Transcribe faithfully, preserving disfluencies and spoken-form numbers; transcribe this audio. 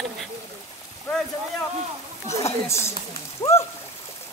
Birds, hurry up! Woo!